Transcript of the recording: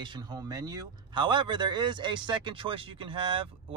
Home menu. However, there is a second choice you can have.